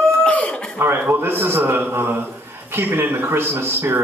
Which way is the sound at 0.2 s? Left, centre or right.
Centre.